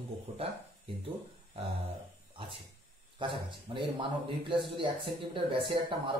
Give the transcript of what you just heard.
কক্ষটা কিন্তু আছে কাছাকাছি। মানে এর মানব নিউক্লিয়াসে যদি 1 সেন্টিমিটার ব্যাসের একটা।